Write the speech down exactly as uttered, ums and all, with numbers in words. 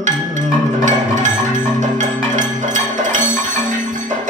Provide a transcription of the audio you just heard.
(no speech)